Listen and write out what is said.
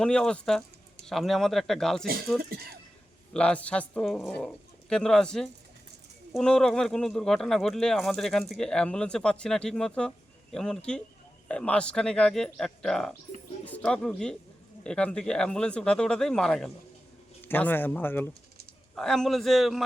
এমনই অবস্থা। সামনে আমাদের একটা girls school plus স্বাস্থ্য কেন্দ্র আছে। কোনো রকমের কোনো দুর্ঘটনা ঘটলে আমাদের এখান থেকে অ্যাম্বুলেন্সে পাচ্ছি না ঠিক মতো। এমনকি এই মাসখানেক আগে একটা স্ট্রোক রুগী এখান থেকে অ্যাম্বুলেন্সে উঠাতে উঠাতেই মারা গেল। কেন মারা গেল? অ্যাম্বুলেন্সে।